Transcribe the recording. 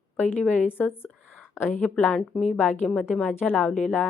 पहिली वेळेसच हे प्लांट मी बागेमध्ये माझ्या लावलेला.